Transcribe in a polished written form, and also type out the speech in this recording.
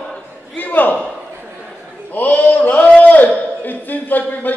Evil. All right. It seems like we make.